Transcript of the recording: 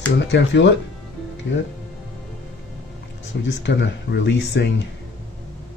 So can feel it? Good. So just kind of releasing.